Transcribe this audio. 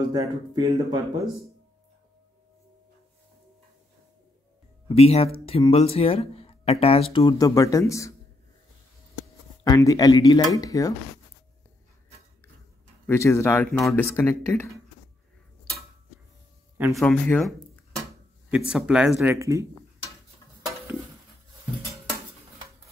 That would fail the purpose. We have thimbles here attached to the buttons and the LED light here, which is right now disconnected, and from here it supplies directly.